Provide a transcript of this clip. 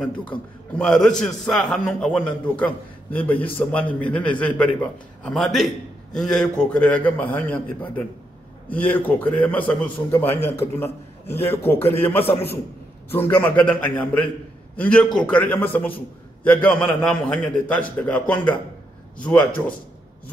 Dokan kuma rashin sa hannun a wannan dokan ne bai yi tsammani menene zai bari ba. Amma dai in yayi ƙoƙari ya gama hanyar Ibadan, in yayi ƙoƙari ya masa musu sun gama hanyar Kaduna, in yayi ƙoƙari ya masa musu sun gama gadan Anyamrai, in yayi ƙoƙari ya masa musu ya gama mana namu hanyar da ya tashi daga Kwanga zuwa Jos.